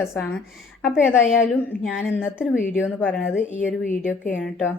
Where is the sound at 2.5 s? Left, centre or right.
Centre.